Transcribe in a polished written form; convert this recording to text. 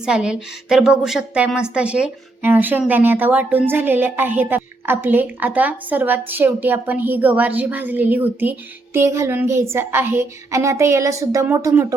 चालेल. तर बघू शकताय मस्त असे शेंगदाणे आता वाटून झालेले आहेत आपले. आता सर्वात शेवटी आपण ही गवार जी भाजलेली होती ते घालून घ्यायचं आहे आणि आता याला सुद्धा मोठं मोठं.